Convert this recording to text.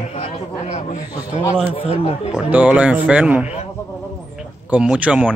Por todos los enfermos. Por todos los enfermos. Con mucho amor.